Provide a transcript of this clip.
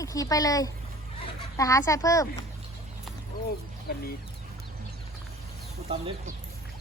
ขี่ไปเลย ไปหาทรายเพิ่ม โอ้วันนี้ กูตำเล็บ